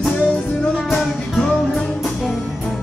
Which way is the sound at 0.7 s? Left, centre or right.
Centre.